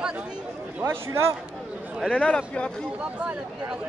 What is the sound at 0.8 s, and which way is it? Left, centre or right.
Speech, right.